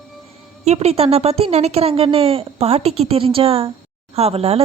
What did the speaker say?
இப்படி தன்னை பற்றி நினைக்கிறாங்கன்னு பாட்டிக்கு தெரிஞ்சா அவளால்.